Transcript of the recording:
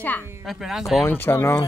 Esperanza. Concha, no.